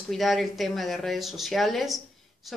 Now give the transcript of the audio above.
Cuidar el tema de redes sociales.